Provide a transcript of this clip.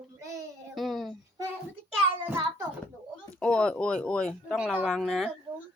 แล้ว อืม แม่มันจะแกเราตกหลุม โอ้ยโอ้ยโอ้ยต้องระวังนะ ตกหลุม